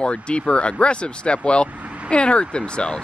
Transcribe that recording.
More deeper, aggressive stepwell and hurt themselves.